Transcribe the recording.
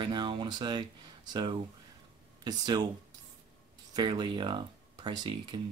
Right now, I want to say. So it's still fairly pricey.